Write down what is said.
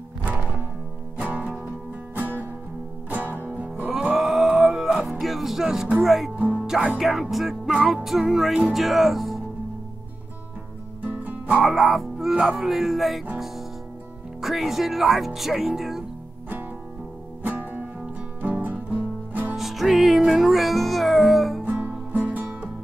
Oh, love gives us great, gigantic mountain ranges, all our lovely lakes, crazy life changes, streaming rivers.